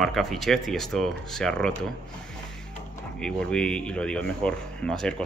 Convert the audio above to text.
Marca Fichet y esto se ha roto. Y volví y lo digo, es mejor no hacer cosas.